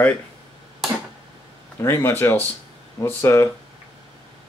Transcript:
Right. There ain't much else. Let's